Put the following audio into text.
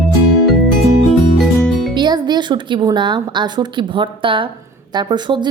পেঁয়াজ দিয়ে শুটকি ভুনা আর শুটকি ভর্তা, তারপর সবজি।